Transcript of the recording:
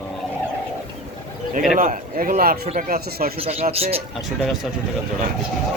এগুলো 800 টাকা আছে, 600 টাকা আছে। 800 টাকা, 600 টাকা জোড়া বিক্রি করা।